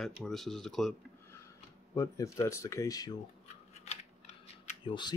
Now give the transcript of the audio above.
Where this is the clip. But if that's the case, you'll see.